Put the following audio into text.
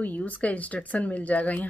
Use का instruction मिल जाएगा। यहाँ।